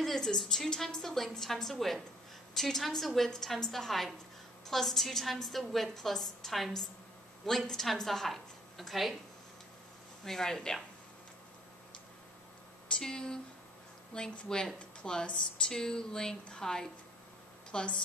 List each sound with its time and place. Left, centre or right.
0.0 s a woman's voice: centre
10.2 s a woman's voice: centre
12.9 s a woman's voice: centre